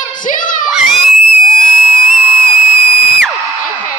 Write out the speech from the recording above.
To Okay.